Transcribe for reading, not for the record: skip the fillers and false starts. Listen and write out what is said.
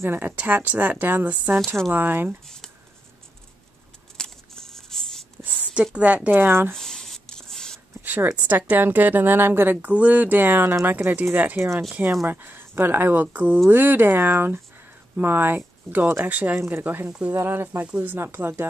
I'm going to attach that down the center line. Stick that down. Make sure it's stuck down good, and then I'm going to glue down. I'm not going to do that here on camera, but I will glue down my gold. Actually, I am going to go ahead and glue that on if my glue's not plugged up.